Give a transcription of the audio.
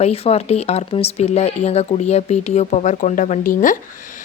540 RPM ஸ்பீடில் இயங்கக்கூடிய PTO power கொண்ட வண்டிங்க.